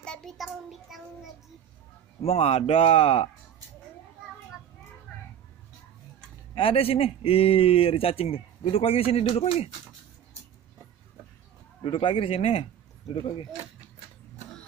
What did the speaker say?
Ada bintang-bintang lagi. Emang ada? Ada sini. Ih, ada cacing tuh. Duduk lagi di sini, duduk lagi. Duduk lagi di sini. Duduk lagi.